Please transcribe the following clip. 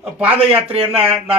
ಪಾದಯಾತ್ರೆಯನ್ನ.